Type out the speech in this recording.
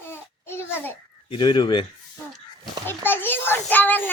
20. 20 രൂപയെ. ഇപ്പച്ചിയും കുടിച്ചാ.